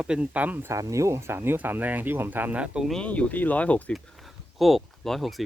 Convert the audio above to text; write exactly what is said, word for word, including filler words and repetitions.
เป็นปั๊มสามนิ้วสามนิ้วสามแรงที่ผมทำนะ ตรงนี้อยู่ที่ร้อยหกสิบโคกร้อยหกสิบ